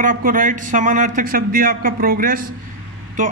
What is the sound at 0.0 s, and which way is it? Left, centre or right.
A man's voice, right.